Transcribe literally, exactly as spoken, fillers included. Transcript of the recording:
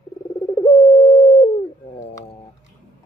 (no speech)